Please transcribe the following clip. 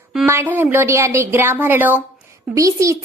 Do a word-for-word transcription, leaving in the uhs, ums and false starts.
మండలంలోని అన్ని గ్రామాలలో బీసీ.